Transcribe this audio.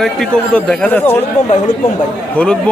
একটি কবুতর দেখা যাচ্ছে, হলুদ বোম্বাই, হলুদ বোম্বাই, হলুদ।